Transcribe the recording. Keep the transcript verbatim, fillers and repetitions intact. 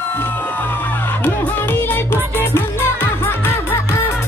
मोहनीलाई कसले भन्न आहा आहा।